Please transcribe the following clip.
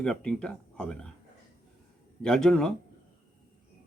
গ্রাফটিংটা হবে না। যার জন্য।